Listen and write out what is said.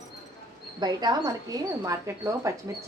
బయట మనకి మార్కెట్లో పచ్చిమిర్చి.